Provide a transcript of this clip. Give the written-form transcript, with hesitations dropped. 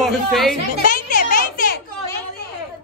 6. 20, 20.